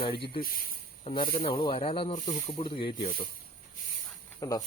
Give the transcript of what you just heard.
അടിച്ചിട്ട് അന്നേരം തന്നെ നമ്മൾ വരാലാന്നോർത്ത് ഹുക്കപ്പ് കൊടുത്ത് കയറ്റി കേട്ടോ. കണ്ടോ?